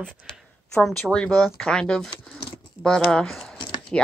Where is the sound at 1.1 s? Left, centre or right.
Centre.